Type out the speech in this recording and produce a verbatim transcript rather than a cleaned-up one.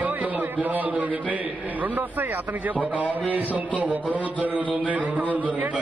ఉద్యమాలు జరిగితే రెండు వస్తాయి అతనికి చెప్పు. ఒక ఆవేశంతో ఒక రోజు జరుగుతుంది, రెండు రోజులు జరుగుతాయి.